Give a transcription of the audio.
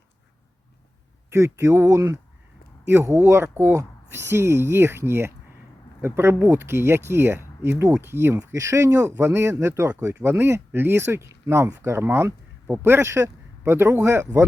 Тютюн, ігорку, всі їхні прибутки, які йдуть їм в кишеню, вони не торкають. Вони лізуть нам в карман. По-перше, по-друге, вони.